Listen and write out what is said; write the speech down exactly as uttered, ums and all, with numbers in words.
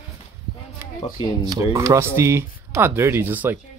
So Fucking dirty. Crusty. Not dirty, just like.